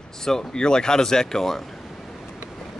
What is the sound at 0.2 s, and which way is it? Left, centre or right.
Speech, left.